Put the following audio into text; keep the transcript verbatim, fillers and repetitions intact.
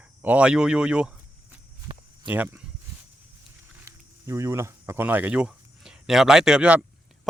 อ๋ออยู่อยู่อยู่ นี่ครับ อยู่อยู่เนาะปลาคอน้อยก็อยู่ นี่ครับหลายเติบอยู่ครับ